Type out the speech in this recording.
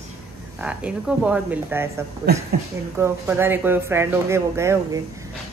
हाँ, इनको बहुत मिलता है सब कुछ। इनको पता नहीं कोई फ्रेंड होंगे, वो गए होंगे।